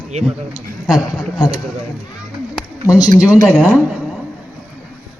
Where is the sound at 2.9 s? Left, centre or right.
Left.